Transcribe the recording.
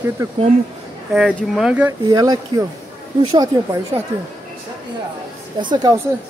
Jaqueta como é de manga e ela aqui, ó. E o shortinho, pai, o shortinho. R$7. Essa calça?